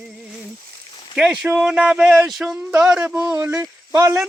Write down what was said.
কে শোনাবে সুন্দর বুলি বলেন।